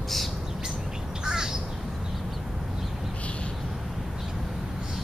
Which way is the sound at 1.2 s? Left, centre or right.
Centre.